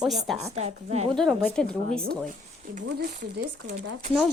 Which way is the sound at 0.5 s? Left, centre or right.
Right.